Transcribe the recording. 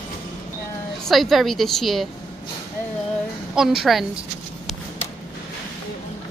So very this year. Hello. On trend.